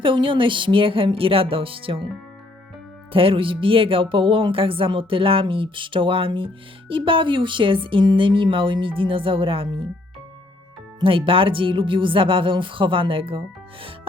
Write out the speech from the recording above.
Wypełnione śmiechem i radością. Teruś biegał po łąkach za motylami i pszczołami i bawił się z innymi małymi dinozaurami. Najbardziej lubił zabawę w chowanego.